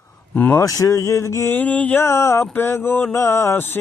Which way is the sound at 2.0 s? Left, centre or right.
Left.